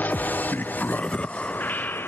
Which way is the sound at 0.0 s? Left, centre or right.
Left.